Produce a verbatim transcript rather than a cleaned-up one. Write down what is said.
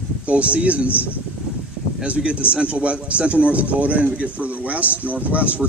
Those seasons, as we get to central west, central North Dakota and we get further west, northwest, we're